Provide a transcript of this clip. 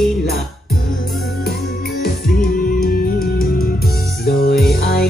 Là gì rồi ai.